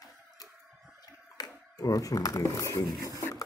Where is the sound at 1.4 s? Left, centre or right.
Left.